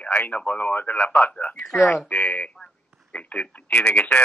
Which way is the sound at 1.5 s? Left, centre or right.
Centre.